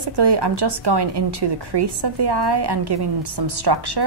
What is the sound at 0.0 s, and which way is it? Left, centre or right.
A woman's voice, right.